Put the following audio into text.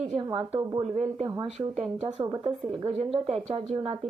जेव्हा तो बोलवेल तेव्हा शिव त्यांच्यासोबत असेल. गजेंद्र त्याच्या जीवनातील.